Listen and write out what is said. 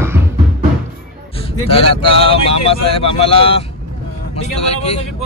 तर आता मामासाहेब आम्हाला मस्तपैकी.